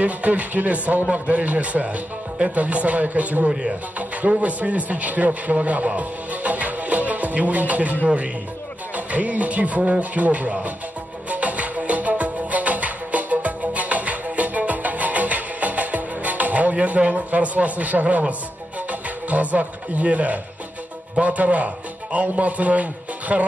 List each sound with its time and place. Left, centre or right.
0.0 s a man's voice: right
11.2 s music: right
16.8 s speech: right